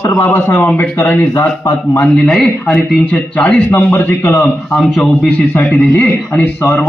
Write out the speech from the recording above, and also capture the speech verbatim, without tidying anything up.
बाबासाहेब आंबेडकरांनी जात पात मानली नाही आणि तीनशे चाळीस नंबरची कलम आमच्या ओबीसी साठी दिली आणि सर्व.